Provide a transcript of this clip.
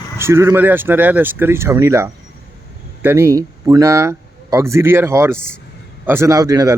शिरूरमध्ये असणाऱ्या लष्करी छावणीला त्यांनी पुणा ऑक्झिलिअर हॉर्स असं नाव देण्यात आलं.